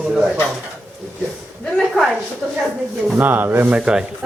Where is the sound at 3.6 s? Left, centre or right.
Centre.